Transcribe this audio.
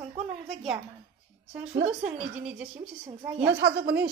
Chwng kunu wngjakya. Chwng sudu chwng niji niji simi se chwng chaya. Nwng sajwk bo nini.